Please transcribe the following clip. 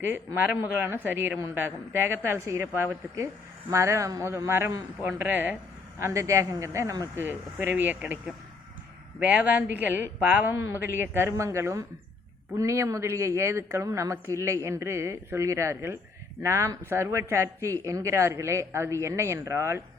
மரம் முதலான சரீரம் உண்டாகும். தேகத்தால் செய்கிற பாவத்துக்கு மரம் போன்ற அந்த தேகங்கள் தான் நமக்கு பிறவியாக கிடைக்கும். வேதாந்திகள் பாவம் முதலிய கர்மங்களும் புண்ணியம் முதலிய ஏதுக்களும் நமக்கு இல்லை என்று சொல்கிறார்கள். நாம் சர்வசாட்சி என்கிறார்களே, அது என்ன என்றால்,